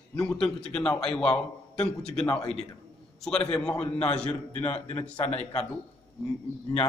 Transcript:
Ñu ngi tënk ci gannaaw ay waawam, tënku ci gannaaw ay déetam. Su ko defee Mouhamed Najir dina ci sànni ay kàddu ñaan.